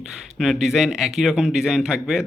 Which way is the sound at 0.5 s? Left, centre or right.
Centre.